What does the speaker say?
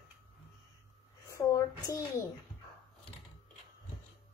14.